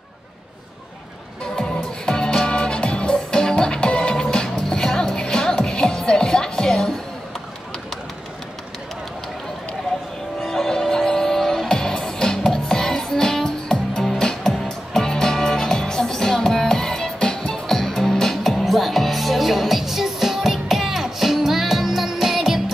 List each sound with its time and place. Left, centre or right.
1.4 s music: centre
10.4 s music: centre
17.6 s music: centre